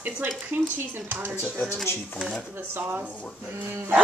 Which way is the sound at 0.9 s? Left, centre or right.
Right.